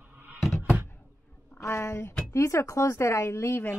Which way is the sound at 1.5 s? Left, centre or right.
Left.